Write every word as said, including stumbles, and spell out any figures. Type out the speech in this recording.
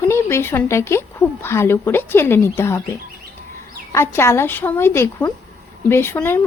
এই বেসনটাকে খুব ভালো করে চেলে নিতে হবে। আর চালার সময় দেখুন বেসনের।